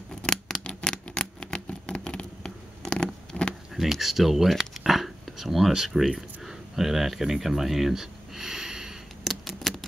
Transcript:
That ink's still wet. Doesn't want to scrape. Look at that, got ink on my hands.